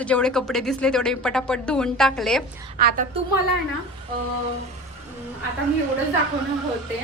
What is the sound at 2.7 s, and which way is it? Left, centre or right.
Speech, right.